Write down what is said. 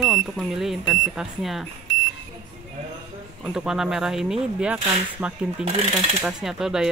untuk memilih intensitasnya. Untuk warna merah ini dia akan semakin tinggi intensitasnya atau daya.